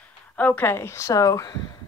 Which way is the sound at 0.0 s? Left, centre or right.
Centre.